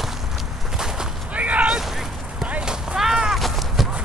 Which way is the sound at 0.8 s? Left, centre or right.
Centre.